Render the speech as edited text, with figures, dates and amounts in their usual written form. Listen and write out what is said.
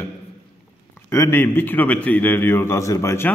Örneğin 1 kilometre ilerliyordu Azerbaycan.